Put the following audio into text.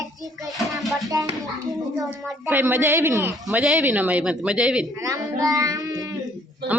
શ્રી કૃષ્ણ બધાને, કેમ છો? ભાઈ, મજા આવી ને? મજા આવી ને? અમારી મજા આવી ને? રામ રામ.